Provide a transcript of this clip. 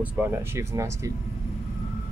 Sebab nak shift senang sikit.